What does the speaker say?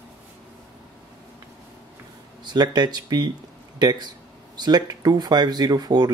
Select HP DEX. Select 2504.